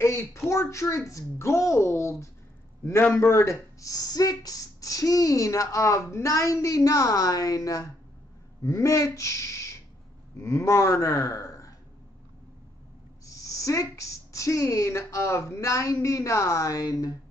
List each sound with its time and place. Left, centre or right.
0.0 s speech: left
13.2 s speech: left